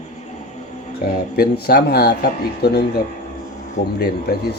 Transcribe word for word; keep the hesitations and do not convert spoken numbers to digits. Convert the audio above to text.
ก็เป็นสามห้าครับอีกตัวหนึ่งครับ ผมเด่นไปที่